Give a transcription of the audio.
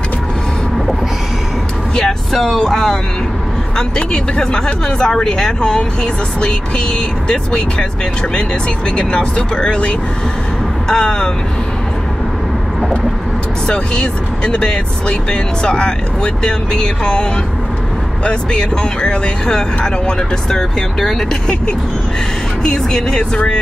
Yeah, so I'm thinking because my husband is already at home, he's asleep. This week has been tremendous. He's been getting off super early. So he's in the bed sleeping. So with them being home, us being home early, I don't want to disturb him during the day. He's getting his rest.